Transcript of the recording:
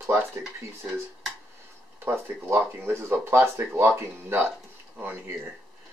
Plastic pieces, plastic locking. This is a plastic locking nut on here.